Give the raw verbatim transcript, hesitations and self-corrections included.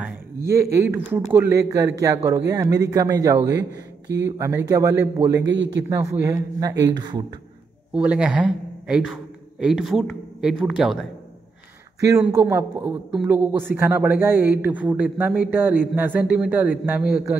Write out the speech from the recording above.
है। ये eight foot को लेकर क्या करोगे, अमेरिका में जाओगे कि अमेरिका वाले बोलेंगे ये कितना फुट है ना, एट फुट। वो बोलेंगे हैं eight foot, eight foot, eight foot क्या होता है। फिर उनको तुम लोगों को सिखाना पड़ेगा एट फुट इतना मीटर, इतना सेंटीमीटर, इतना